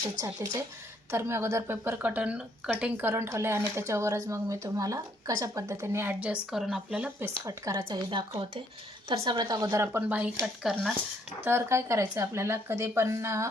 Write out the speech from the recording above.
छातीचे. तर मी अगोदर paper cutting करून ठेवले आणि त्याच्यावरच मग मी तुम्हाला कशा पद्धतीने ॲडजस्ट करून आपल्याला पीस कट करायचं हे दाखवते. तर सगळ्यात अगोदर आपण बाही कट करणार. तर काय करायचं आपल्याला, कधी पण.